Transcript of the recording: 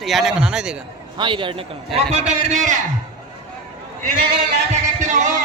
ಎರಡನೇ ಕಣ ಇದೀಗ? ಹಾಂ, ಇದು ಎರಡನೇ ಕಣ. ಈಗಾಗಲೇ.